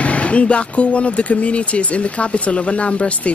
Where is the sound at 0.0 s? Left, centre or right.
Left.